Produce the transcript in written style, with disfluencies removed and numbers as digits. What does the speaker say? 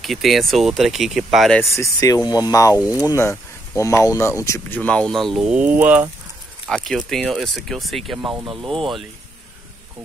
Aqui tem essa outra aqui que parece ser uma maúna, um tipo de mauna loa. Aqui eu tenho, esse aqui eu sei que é mauna loa, olha. Com